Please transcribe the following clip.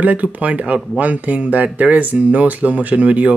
I'd like to point out one thing, that there is no slow motion video.